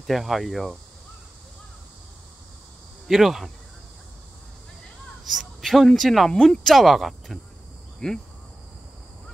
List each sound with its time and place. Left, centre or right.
0.0 s speech: centre
3.1 s speech: centre
5.2 s speech: centre